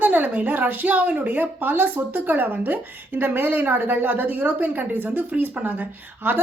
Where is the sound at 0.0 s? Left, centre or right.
Right.